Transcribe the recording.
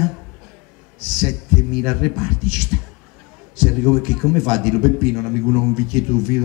7000 reparti ci sta. Se che come fa a dirlo Peppino, un amico, un vecchietto figlio.